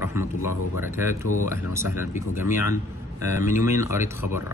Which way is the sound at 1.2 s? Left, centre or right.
Left.